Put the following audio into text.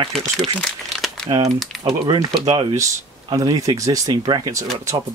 Accurate description. I've got room to put those underneath the existing brackets that are at the top of